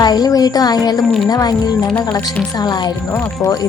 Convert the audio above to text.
അതിന് വേണ്ടിയിട്ട് വാങ്ങിയത് മുന്നേ വാങ്ങിയിട്ടുണ്ടായിരുന്ന കളക്ഷൻസുകളായിരുന്നു. അപ്പോൾ.